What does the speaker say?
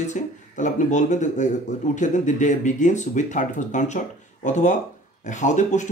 তাহলে আপনি বলবেন, উঠিয়ে দেন, "The day begins with 31st gunshot." অথবা হাউদের প্রশ্ন।